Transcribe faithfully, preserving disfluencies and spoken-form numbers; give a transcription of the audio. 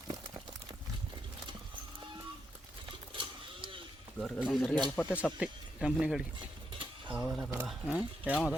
వెళ్ళిపోతే సత్తి కంపెనీ కాడికి. కావాలా బాబా? ఏమదా?